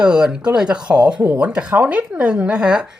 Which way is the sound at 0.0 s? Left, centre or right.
Centre.